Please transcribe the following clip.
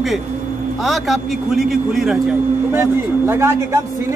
आंख आपकी खुली की खुली रह जाएगी। उमेश जी लगा के गम सीने।